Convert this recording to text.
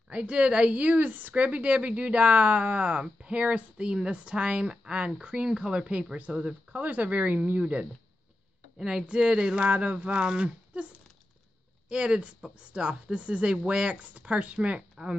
I used Scrappy Dabby Doodah Paris theme this time on cream color paper, so the colors are very muted. And I did a lot of just added stuff. This is a waxed parchment.